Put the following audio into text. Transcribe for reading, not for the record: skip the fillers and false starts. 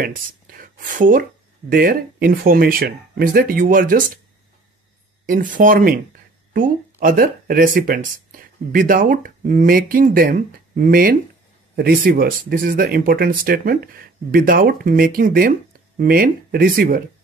For their information, means that you are just informing to other recipients without making them main receivers. This is the important statement, without making them main receiver.